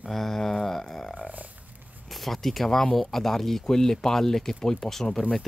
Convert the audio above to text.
Faticavamo a dargli quelle palle che poi possono permettere.